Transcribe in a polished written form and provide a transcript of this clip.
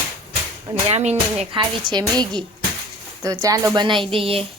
અને યામિનીને ખાવી છે મેગી, તો ચાલો બનાવી દઈએ.